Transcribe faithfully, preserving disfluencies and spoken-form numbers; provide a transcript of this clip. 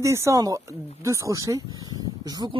Descendre de ce rocher, je vous